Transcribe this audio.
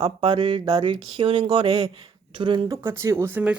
아빠를 나를 키우는 거래. 둘은 똑같이 웃음을.